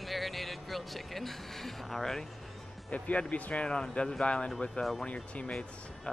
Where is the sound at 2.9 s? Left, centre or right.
Left.